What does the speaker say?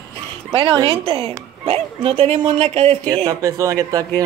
Bueno, gente, no tenemos nada que decir. Y esta persona que está aquí.